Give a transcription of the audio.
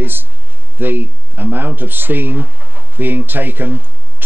Is the amount of steam being taken.